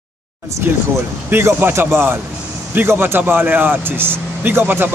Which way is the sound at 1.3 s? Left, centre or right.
Right.